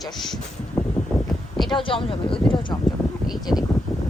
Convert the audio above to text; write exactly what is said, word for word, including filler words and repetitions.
এটাও জমজমের, ওই দুটাও জমজম। এই যে দেখুন।